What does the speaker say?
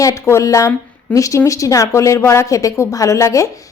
Add করলাম। মিষ্টি মিষ্টি নারকলের বড়া খেতে খুব ভালো লাগে।